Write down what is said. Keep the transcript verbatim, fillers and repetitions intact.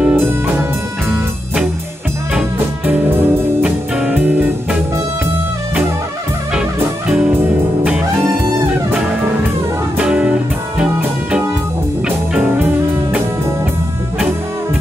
(no speech)